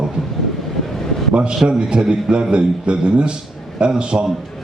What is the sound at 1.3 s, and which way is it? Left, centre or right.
A man's voice, right.